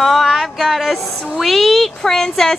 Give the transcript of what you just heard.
Oh, I've got a sweet princess.